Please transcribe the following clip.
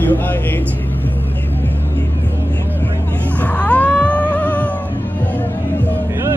I8.